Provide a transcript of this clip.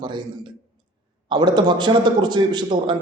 പറയുന്നുണ്ട്. അവിടുത്തെ ഭക്ഷണത്തെക്കുറിച്ച് വിശുദ്ധ ഖുർആൻ.